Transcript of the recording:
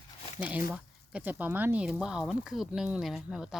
เนี่ยเห็นบ่ก็จะประมาณนี้ถึงบ่เอามันคืบหนึงเนี่ยแม่บ่ตา